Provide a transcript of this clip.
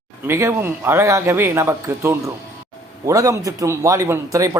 மிகவும் அழகாகவே நமக்கு தோன்றும். உலகம் சுற்றும் வாலிபன் திரைப்பட.